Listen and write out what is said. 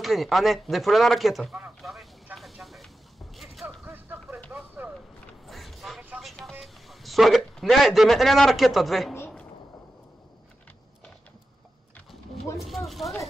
Светлини. А не, да е една ракета. Чакай, чакай. Искам къща пред нас. Чакай, чакай, чакай. Слагай. Не, да метне една ракета, две. Не. Огън слагай.